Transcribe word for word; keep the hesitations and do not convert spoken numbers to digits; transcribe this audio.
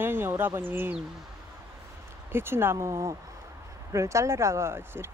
자연이 오라버님 대추나무를 잘라라 이렇게.